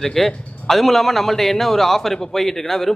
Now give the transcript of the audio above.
இருக்கு. அதுவும் இல்லாமல் நம்மள்ட்ட என்ன ஒரு ஆஃபர் இப்போ போய்கிட்டு இருக்குன்னா, வெறும்